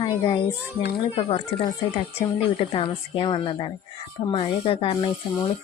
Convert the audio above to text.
Hi guys, ഞങ്ങളിപ്പോൾ കുറച്ച് ദിവസമായിട്ട് അച്ഛമ്മന്റെ വീട്ടിൽ താമസിക്കാൻ വന്നതാണ്. അപ്പം മഴയൊക്കെ കാരണം ഇസമോള്.